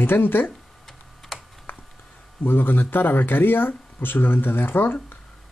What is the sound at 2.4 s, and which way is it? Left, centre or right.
Speech, left.